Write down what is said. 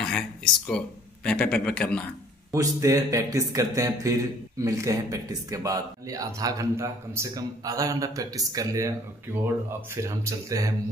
है इसको पेपे पेपे करना। कुछ देर प्रैक्टिस करते हैं, फिर मिलते हैं प्रैक्टिस के बाद। आधा घंटा, कम से कम आधा घंटा प्रैक्टिस कर लिया कीबोर्ड। अब फिर हम चलते हैं।